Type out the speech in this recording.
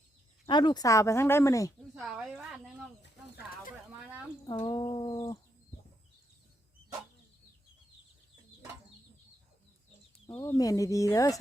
เอาลูกสาวไปทางใดมานี่ ลูกสาวไว้บ้านน้องสาวไปเอามาน้ำ โอ้ โอ้เมียนดีๆเด้อ